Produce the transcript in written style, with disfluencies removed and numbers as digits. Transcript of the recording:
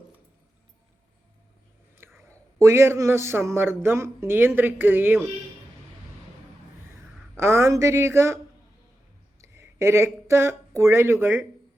ഉയർന്ന സമ്മർദ്ദം നിയന്ത്രിക്കുകയും ആന്തരിക രക്തക്കുഴലുകൾ.